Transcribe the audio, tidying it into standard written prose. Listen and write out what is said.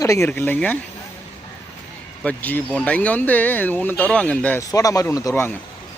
கடைங்க இருக்கு இல்லைங்க, பஜ்ஜி போண்டா. இங்கே வந்து ஒன்று தருவாங்க, இந்த சோடா மாதிரி ஒன்று தருவாங்க.